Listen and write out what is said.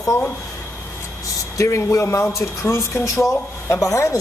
Phone, steering wheel mounted cruise control, and behind the